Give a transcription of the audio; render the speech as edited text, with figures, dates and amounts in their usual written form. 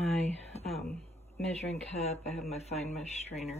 My measuring cup, I have my fine mesh strainer.